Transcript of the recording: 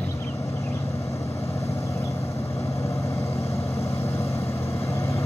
(no speech)